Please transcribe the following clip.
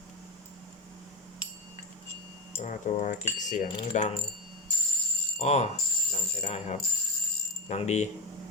ก็ตัวกิ๊กเสียงดัง อ้อดังใช้ได้ครับ ดังดี